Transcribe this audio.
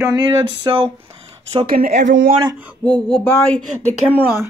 Don't need it, so can everyone will buy the camera.